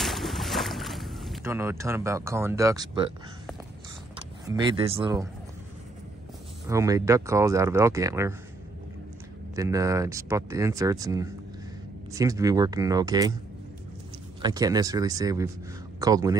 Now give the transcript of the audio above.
Don't know a ton about calling ducks, but I made these little homemade duck calls out of elk antler. Then just bought the inserts and it seems to be working okay. I can't necessarily say we've called one.